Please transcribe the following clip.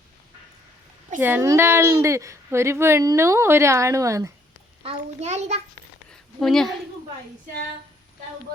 രണ്ടാളുണ്ട്, ഒരു പെണ്ണും ഒരാണുമാണ്. ഊഞ്ഞാലിതാ. ഊഞ്ഞ.